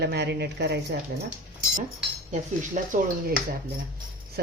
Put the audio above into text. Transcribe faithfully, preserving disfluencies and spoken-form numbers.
Marinate करायचं आहे आपल्याला. या फिशला चोळून घ्यायचं आहे आपल्याला.